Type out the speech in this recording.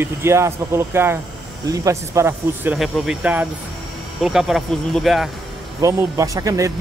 De aço para colocar, limpar esses parafusos que serão reaproveitados, colocar parafuso no lugar. Vamos baixar a caminhonete.